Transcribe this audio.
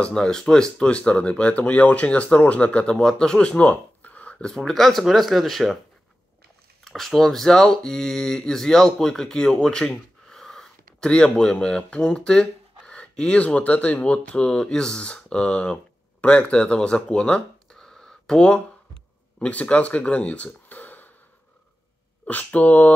Знаю, с той стороны, поэтому я очень осторожно к этому отношусь, но республиканцы говорят следующее, что он взял и изъял кое-какие очень требуемые пункты из вот этой вот, из проекта этого закона по мексиканской границе. Что